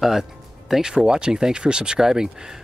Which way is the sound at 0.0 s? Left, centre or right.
Centre.